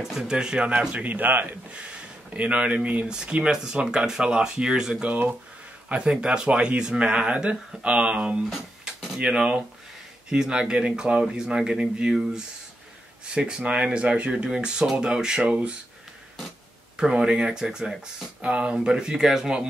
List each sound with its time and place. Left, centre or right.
0.0 s speech: centre
1.0 s speech: right
1.7 s speech: right
3.4 s speech: centre
5.0 s speech: right
5.9 s speech: right
8.5 s music: centre
9.2 s speech: centre
16.9 s speech: centre